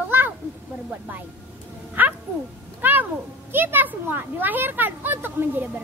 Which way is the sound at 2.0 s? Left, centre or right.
Right.